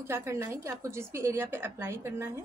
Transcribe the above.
क्या करना है कि आपको जिस भी एरिया पे अप्लाई करना है।